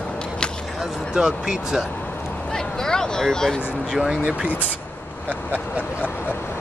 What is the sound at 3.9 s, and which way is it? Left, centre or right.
Speech, centre.